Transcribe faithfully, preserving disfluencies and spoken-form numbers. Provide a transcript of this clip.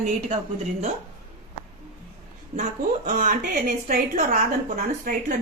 నీట్గా కుదిరిందో. నాకు అంటే నేను స్ట్రైట్లో రాదనుకున్నాను, స్ట్రైట్లో.